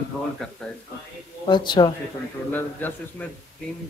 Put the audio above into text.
Control करता है इसको। अच्छा। कंट्रोलर जस्ट इसमें तीन।